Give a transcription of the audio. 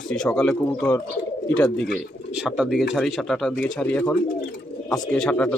সকালে কবুতর ইটার দিকে 7টার দিকে ছাড়ি, 7টা 8টার দিকে ছাড়ি। এখন আজকে 7টা 8টার।